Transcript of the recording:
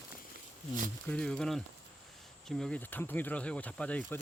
그래도 이거는 지금 여기 단풍이 들어서 이거 자빠져 있거든.